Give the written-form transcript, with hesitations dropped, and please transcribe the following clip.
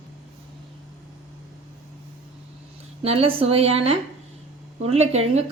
நல்ல சுவையான உருளைக்கிழங்கு.